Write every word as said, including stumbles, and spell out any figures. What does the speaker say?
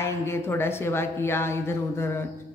आएंगे, थोड़ा सेवा किया इधर उधर।